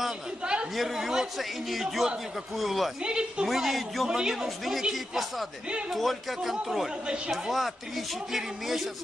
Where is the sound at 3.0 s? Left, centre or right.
Right.